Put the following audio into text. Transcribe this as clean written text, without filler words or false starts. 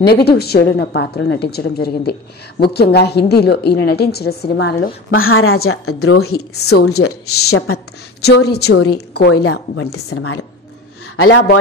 Negative shade ఉన్న పాత్రలు నటించడం జరిగింది. ముఖ్యంగా హిందీలో ఈయన నటించిన సినిమాలలో మహారాజా, ద్రోహి, సోల్జర్, శపత్, చోరీ చోరీ, కోయిలా వంటి సినిమాలు. అలా.